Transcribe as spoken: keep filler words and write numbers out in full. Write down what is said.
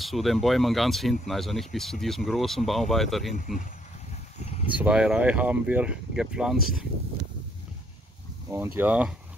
Zu den Bäumen ganz hinten, also nicht bis zu diesem großen Baum weiter hinten. Zwei Reihen haben wir gepflanzt. Und ja,